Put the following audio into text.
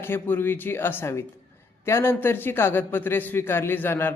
तारखेपूर्वीची असावीत. त्यानंतरची कागदपत्रे स्वीकारली जाणार.